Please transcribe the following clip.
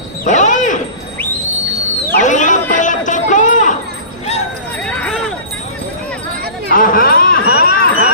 ఏయ్! ఐలప్పల తొక్కు. ఆహా.